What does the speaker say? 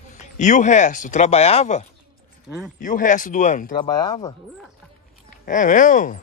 E o resto, trabalhava? Hum? E o resto do ano, trabalhava? É mesmo?